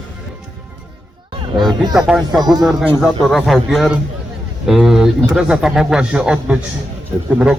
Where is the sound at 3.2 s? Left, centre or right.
Centre.